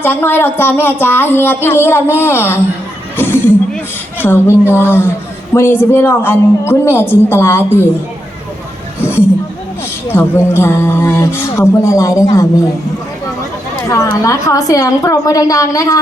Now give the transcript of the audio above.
จักหน่อยดอกจ้าแม่จ้าเฮียพี่ลีละแม่ ขอบคุณค่ะวันนี้สิพี่ลองอันคุณแม่จินตลาดี ขอบคุณค่ะ ขอบคุณหลายๆด้วยค่ะแม่ ค่ะ และขอเสียงปรบมือดัง ๆ นะคะ